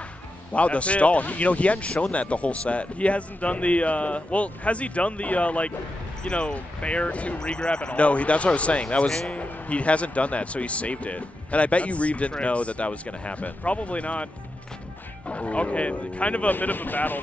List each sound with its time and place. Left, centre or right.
0.5 s speech: left
7.3 s speech: left
16.4 s speech: left